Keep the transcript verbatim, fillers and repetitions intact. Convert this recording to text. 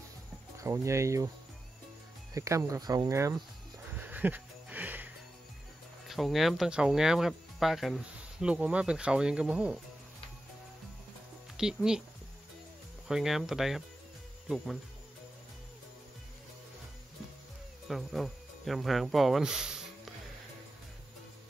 เขาใหญ่อยู่ ไอ้กั้มกับเขางาม เขางามตั้งเขางามครับป้ากัน ลูกออกมาเป็นเขายังกระโมโห กิงิ คอยงามต่อใดครับ ลูกมัน เอาเอายำหางป่อมัน